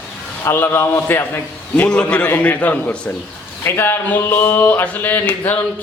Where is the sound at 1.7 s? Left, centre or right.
Centre.